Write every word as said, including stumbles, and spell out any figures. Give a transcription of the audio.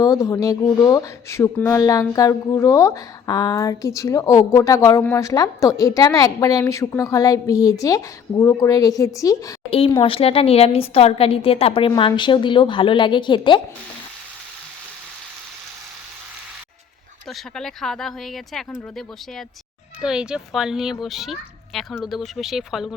ধনে গুঁড়ো, শুকনো লঙ্কার গুঁড়ো, আর কি ছিল, ও গোটা গরম মশলা। তো এটা না একবারে আমি শুকনো খোলায় ভেজে গুঁড়ো করে রেখেছি। এই মশলাটা নিরামিষ তরকারিতে, তারপরে মাংসেও দিলেও ভালো লাগে খেতে। তো সকালে খাওয়া দাওয়া হয়ে গেছে, এখন রোদে বসে আছি। তো এই যে ফল নিয়ে বসি, এখন রোদে বসে বসে এই ফলগুলো।